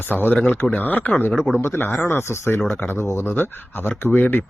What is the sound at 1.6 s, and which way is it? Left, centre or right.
Speech, left.